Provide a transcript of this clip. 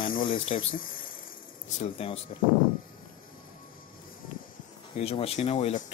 Manual इस type से सिलते हैं उसे। ये जो मशीन है वो इलेक्ट्रिक।